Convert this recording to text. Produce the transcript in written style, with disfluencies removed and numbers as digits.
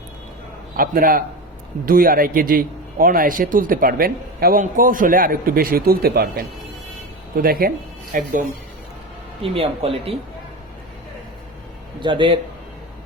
আপনারা 2-2.5 কেজি অনায়াসে তুলতে পারবেন এবং কৌশলে আর একটু বেশি তুলতে পারবেন। তো দেখেন, একদম প্রিমিয়াম কোয়ালিটি। যাদের